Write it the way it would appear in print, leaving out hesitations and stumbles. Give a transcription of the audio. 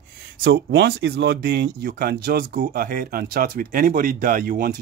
So once it's logged in, you can just go ahead and chat with anybody that you want to.